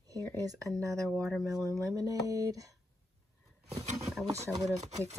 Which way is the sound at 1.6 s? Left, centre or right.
Right.